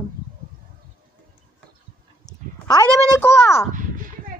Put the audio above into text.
Ајде бе, Никола!